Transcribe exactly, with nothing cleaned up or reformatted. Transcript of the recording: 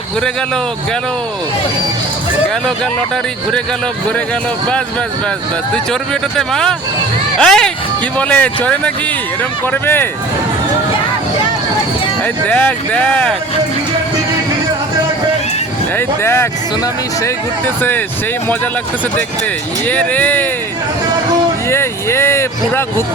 ঘুরে গেল, গেল গেল গেল, লটারি ঘুরে গেল, ঘুরে গেল। বাস বাস বাস বাস, তুই চড়বি এটাতে মা? এই কি বলে, চড়ে নাকি এরকম করবে? এই দেখ দেখ, এই দেখ, সুনামি সেই ঘুরতেছে, সেই মজা লাগতেছে দেখতে। ইয়ে রে, ইয়ে ইয়ে পুরা ঘুরতে।